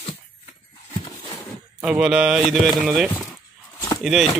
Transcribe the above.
അതുപോലെ ഇത് വരുന്നത് ഇത് 8.